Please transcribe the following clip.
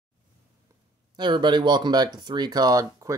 Hey everybody, welcome back to 3Cog. Quick